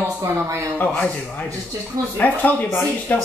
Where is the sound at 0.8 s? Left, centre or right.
Left.